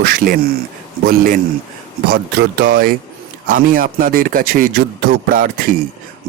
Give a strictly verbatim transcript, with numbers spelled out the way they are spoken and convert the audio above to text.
বসলেন, বললেন, ভদ্রোদয়, আমি আপনাদের কাছে যুদ্ধ প্রার্থী।